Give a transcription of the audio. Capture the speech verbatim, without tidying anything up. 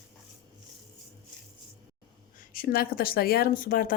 Şimdi arkadaşlar yarım su bardağı.